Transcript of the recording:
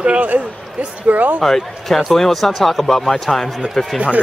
Girl is this girl. All right, Kathleen, let's not talk about my times in the 1500s.